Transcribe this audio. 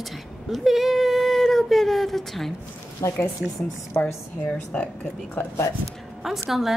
Time. A little bit at a time. Like I see some sparse hairs that could be clipped, but I'm just gonna let